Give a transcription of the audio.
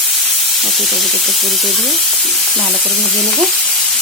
অতি দুটো কুড়িতে দিয়ে ভালো করে ভেজে নেব।